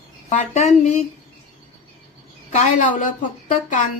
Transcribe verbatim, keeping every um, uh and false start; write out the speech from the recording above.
वाटण मी काय लावलं, फक्त कांदा.